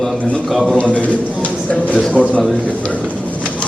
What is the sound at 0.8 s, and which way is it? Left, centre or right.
Speech, left.